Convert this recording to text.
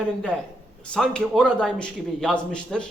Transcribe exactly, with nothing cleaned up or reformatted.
Sanki oradaymış gibi yazmıştır.